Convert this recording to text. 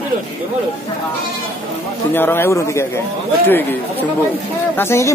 Dinyang 2000 rung dikeke. Gede iki, jumbo. Nah, sing iki.